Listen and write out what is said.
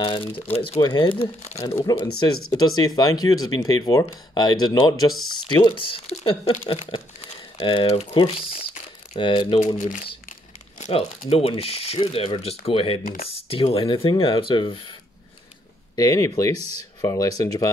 And let's go ahead and open up. And it does say thank you, it has been paid for. I did not just steal it. Of course, no one would, well, no one should ever just go ahead and steal anything out of any place, far less in Japan.